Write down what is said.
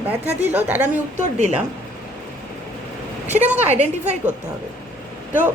ব্যথা দিল, তার আমি উত্তর দিলাম, সেটা আমাকে আইডেন্টিফাই করতে হবে। তো।